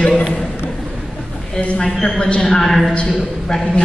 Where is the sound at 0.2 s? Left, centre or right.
Left.